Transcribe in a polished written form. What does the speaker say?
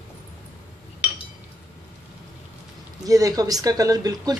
ये देखो अब इसका कलर बिल्कुल